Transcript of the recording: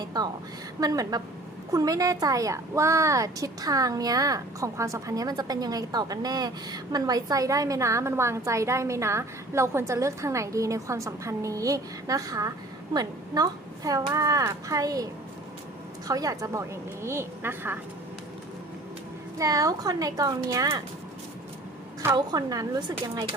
ต่อ มันเหมือนแบบคุณไม่แน่ใจอะว่าทิศทางเนี้ยของความสัมพันธ์เนี้ยมันจะเป็นยังไงต่อกันแน่ มันไว้ใจได้ไหมนะ มันวางใจได้ไหมนะ เราควรจะเลือกทางไหนดีในความสัมพันธ์นี้นะคะเหมือนเนาะแพรว่าไพ่ เขาอยากจะบอกอย่างนี้นะคะ แล้วคนในกองเนี้ย เขาคนนั้นรู้สึกยังไงกับ